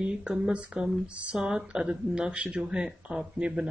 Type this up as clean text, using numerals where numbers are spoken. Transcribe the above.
कम अज़ कम 7 अदद नक्श जो है आपने बना।